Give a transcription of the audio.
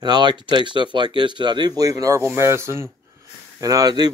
And I like to take stuff like this because I do believe in herbal medicine. And I do.